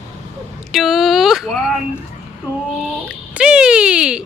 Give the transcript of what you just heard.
2 1 2 3।